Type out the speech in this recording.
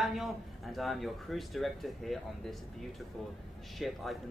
Daniel, and I'm your cruise director here on this beautiful ship. I can